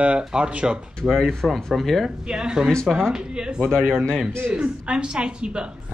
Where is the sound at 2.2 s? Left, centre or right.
Right.